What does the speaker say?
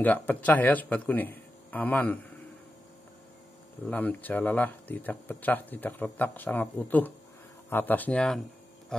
Nggak pecah ya sobatku nih, aman. Lam jalalah, tidak pecah, tidak retak, sangat utuh. Atasnya.